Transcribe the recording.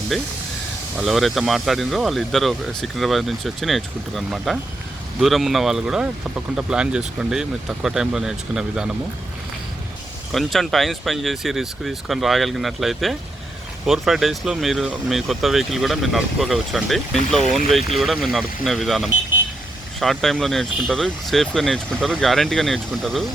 అండి. వాళ్ళు ఎవరైతే మాట్లాడినారో వాళ్ళు ఇద్దరు సికింద్రాబాద్ నుంచి వచ్చి నేర్చుకుంటారు అనమాట. దూరం ఉన్న వాళ్ళు కూడా తప్పకుండా ప్లాన్ చేసుకోండి. మీరు తక్కువ టైంలో నేర్చుకునే విధానము. కొంచెం టైం స్పెండ్ చేసి రిస్క్ తీసుకొని రాగలిగినట్లయితే 4-5 డేస్లో మీరు మీ కొత్త వెహికల్ కూడా మీరు నడుపుకోవచ్చు అండి. ఇంట్లో ఓన్ వెహికల్ కూడా మీరు నడుపుకునే విధానం షార్ట్ టైంలో నేర్చుకుంటారు, సేఫ్గా నేర్చుకుంటారు, గ్యారంటీగా నేర్చుకుంటారు.